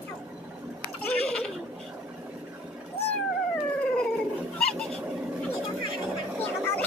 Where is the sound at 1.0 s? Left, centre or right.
Centre.